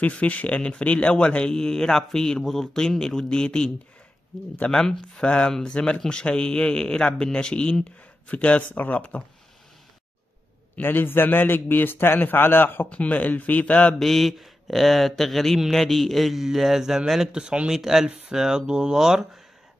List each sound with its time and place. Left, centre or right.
0.0 s a man's voice: left
4.7 s a man's voice: centre; by 9.2 s left
10.8 s a man's voice: left
12.9 s speech: left
13.9 s speech: centre